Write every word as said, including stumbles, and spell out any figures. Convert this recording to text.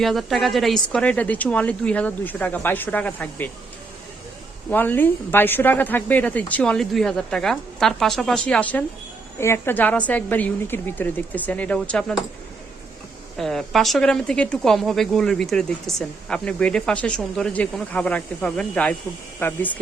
হাজার টাকা যেটা স্কোয়ারে, এটা দিচ্ছি অনলি দুই হাজার দুইশো টাকা, বাইশশো টাকা থাকবে, অনলি বাইশশো টাকা থাকবে। এটা দিচ্ছি অনলি দুই হাজার টাকা। তার পাশাপাশি আসেন, এই একটা জার আছে একবার ইউনিকের ভিতরে দেখতেছেন, এটা হচ্ছে আপনার পাঁচশো গ্রামের থেকে একটু কম হবে, গোলের ভিতরে দেখতেছেন। আপনি বেডে পাশে সুন্দর যে কোনো খাবার রাখতে পারবেন, ড্রাই ফ্রুট বা বিস্কিট।